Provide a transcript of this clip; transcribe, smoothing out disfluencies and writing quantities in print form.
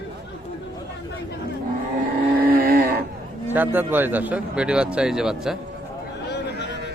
4 দাঁত বয়স দর্শক, বেটি বাচ্চা, এই যে বাচ্চা।